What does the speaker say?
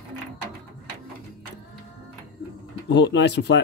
Hold it nice and flat.